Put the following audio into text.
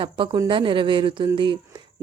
తప్పకుండా నెరవేరుతుంది.